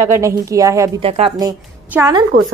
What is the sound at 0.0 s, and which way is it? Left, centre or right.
Speech, centre.